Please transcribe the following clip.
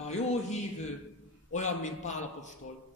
A jó hívő olyan, mint Pál apostol.